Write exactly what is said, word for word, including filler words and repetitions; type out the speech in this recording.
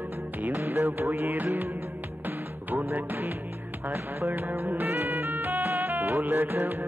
இந்த உயிரும் உனக்கே அர்ப்பணம். உலகம்.